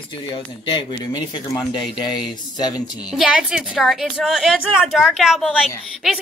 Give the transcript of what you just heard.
Studios, and today we're doing Minifigure Monday, day 17. Yeah, it's dark. It's not dark out, but like basically.